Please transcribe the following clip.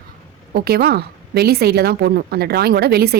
ஓகேவா? வெளி சைடில் தான் போடணும். அந்த டிராயிங்கோட வெளி சைடில்.